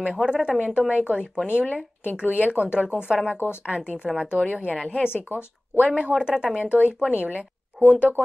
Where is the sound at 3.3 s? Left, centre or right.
Left.